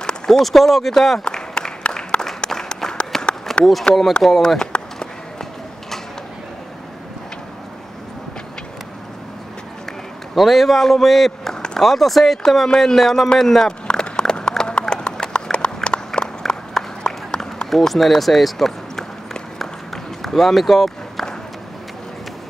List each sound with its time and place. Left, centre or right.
0.3 s a man's voice: centre
1.2 s a sound: centre
1.8 s applause: left
3.1 s run: centre
3.5 s a sound: centre
3.9 s speech: left
4.2 s speech: centre
4.6 s a sound: centre
10.3 s a man's voice: centre
13.4 s run: centre
17.6 s speech: centre
19.6 s run: centre